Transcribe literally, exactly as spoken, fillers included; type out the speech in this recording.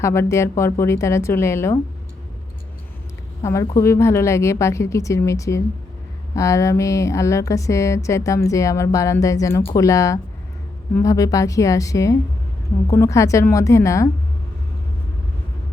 খাবার দেওয়ার পরপরই তারা চলে এলো। আমার খুবই ভালো লাগে পাখির কিচিরমিচির। আর আমি আল্লাহর কাছে চাইতাম যে আমার বারান্দায় যেন খোলাভাবে পাখি আসে, কোনো খাঁচার মধ্যে না।